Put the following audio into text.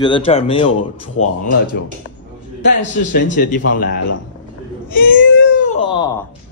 觉得这儿没有床了就，但是神奇的地方来了，哟。